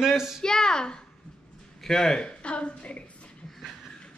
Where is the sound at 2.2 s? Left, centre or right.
Left.